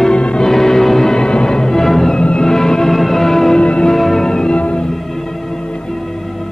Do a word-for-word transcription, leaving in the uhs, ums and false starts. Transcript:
(no speech)